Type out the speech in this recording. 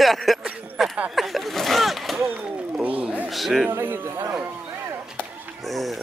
Oh, shit. Damn.